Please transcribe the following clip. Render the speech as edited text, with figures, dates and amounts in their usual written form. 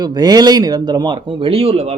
வேலை நிரந்தரமாக இருக்கும். வெளியூரில் வேலை.